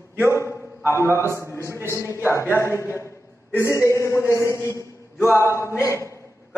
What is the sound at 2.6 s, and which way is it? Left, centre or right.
A man's voice, left.